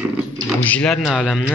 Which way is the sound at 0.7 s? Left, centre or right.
Centre.